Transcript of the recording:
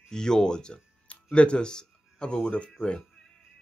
yours. Let us have a word of prayer.